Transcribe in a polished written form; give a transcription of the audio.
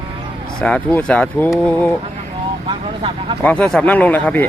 สาธุสาธุ วางโทรศัพท์นะครับ วางโทรศัพท์นั่งลงเลยครับพี่